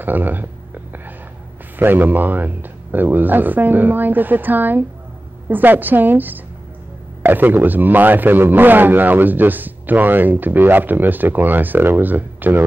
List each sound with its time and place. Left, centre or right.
0.0 s a man's voice: right
1.8 s a man's voice: right